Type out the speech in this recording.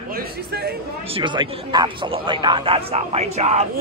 What did she say? She was like, absolutely not. That's not my job.